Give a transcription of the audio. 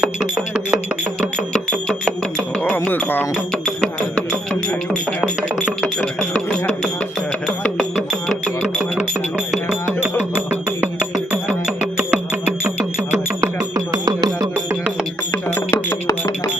โอ้ มือกลอง